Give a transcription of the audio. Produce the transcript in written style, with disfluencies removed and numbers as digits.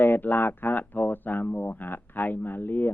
สราคะโทสะโมหะใครมาเลี่ยง